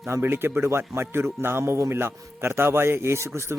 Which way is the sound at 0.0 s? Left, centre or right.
Right.